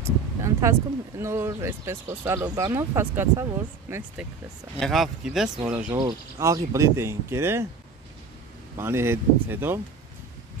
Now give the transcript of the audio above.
Ընթացքում նոր այսպես խոսալով բանով հասկացա, որ Մենստեքրես է։ Եղավ, գիտես, որ ժողովուրդ աղի բլիթ էին կերե, բանի հետ հետո։